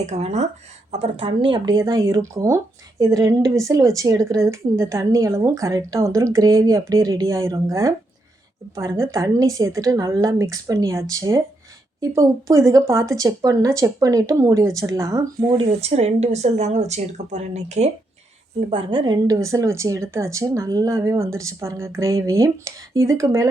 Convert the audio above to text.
சேர்க்க வேணாம். அப்புறம் தண்ணி அப்படியே தான் இருக்கும். இது 2 விசில் வச்சு எடுக்கிறதுக்கு இந்த தண்ணி அளவும் கரெக்டாக வந்துடும். கிரேவி அப்படியே ரெடி ஆயிருங்க. பாருங்கள், தண்ணி சேர்த்துட்டு நல்லா மிக்ஸ் பண்ணியாச்சு. இப்போ உப்பு இதுக்கு பார்த்து செக் பண்ணிவிட்டு மூடி வச்சிடலாம். மூடி வச்சு 2 விசில் தாங்க வச்சு எடுக்க போகிறேன் இன்றைக்கி. இங்கே பாருங்கள், 2 விசில் வச்சு எடுத்தாச்சு. நல்லாவே வந்துருச்சு பாருங்கள் கிரேவி. இதுக்கு மேலே.